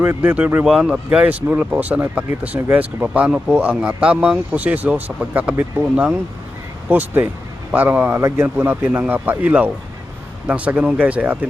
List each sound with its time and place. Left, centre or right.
0.0 s speech: centre